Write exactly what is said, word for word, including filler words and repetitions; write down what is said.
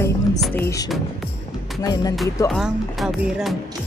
Daimon Station. Ngayon, nandito ang tawiran.